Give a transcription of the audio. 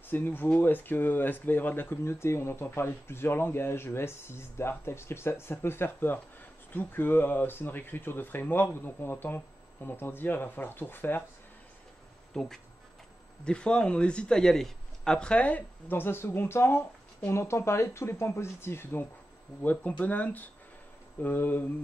C'est nouveau, est-ce qu'il va y avoir de la communauté? On entend parler de plusieurs langages, ES6, Dart, TypeScript, ça peut faire peur. Surtout que c'est une réécriture de framework, donc on entend dire il va falloir tout refaire. Donc des fois, on hésite à y aller. Après, dans un second temps, on entend parler de tous les points positifs. Donc, Web Component,